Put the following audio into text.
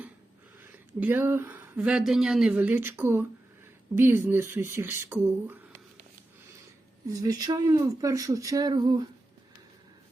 Для ведення невеличкого бізнесу сільського. Звичайно, в першу чергу.